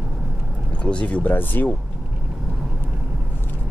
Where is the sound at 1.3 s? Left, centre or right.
Left.